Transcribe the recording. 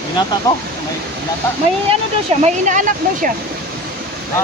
Binata to? May binata? May ano daw siya, may inaanak daw siya.